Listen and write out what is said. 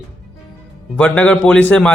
વડનગર પોલીસે.